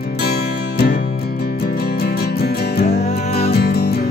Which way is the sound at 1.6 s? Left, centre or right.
Left.